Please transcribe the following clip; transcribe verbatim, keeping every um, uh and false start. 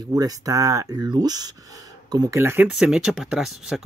Figura está loose, como que la gente se me echa para atrás. O sea,